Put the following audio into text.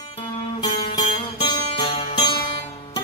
(no speech)